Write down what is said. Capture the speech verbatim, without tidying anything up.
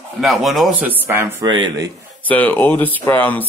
And that one also span freely. So all the spray on